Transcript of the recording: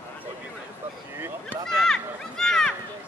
Stacji.